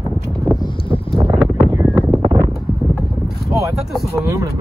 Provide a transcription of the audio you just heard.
Right over here. Oh, I thought this was aluminum.